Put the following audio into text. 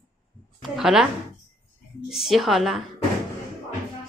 好了，洗好了。